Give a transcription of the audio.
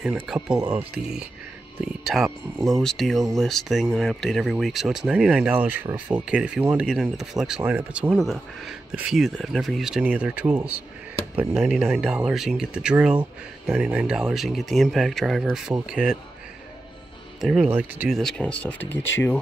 In a couple of the top Lowe's deal list thing that I update every week. So it's $99 for a full kit. If you want to get into the Flexx lineup, it's one of the few that I've never used any of their tools. But $99 you can get the drill, $99 you can get the impact driver, full kit. They really like to do this kind of stuff to get you.